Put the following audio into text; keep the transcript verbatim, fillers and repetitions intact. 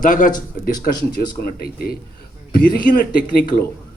సరదాగా డిస్కషన్ చేసుకున్నట్టయితే పెరిగిన టెక్నిక్లో.